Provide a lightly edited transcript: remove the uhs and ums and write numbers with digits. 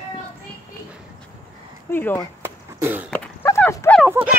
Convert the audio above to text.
What you doing? Stop trying to spit on.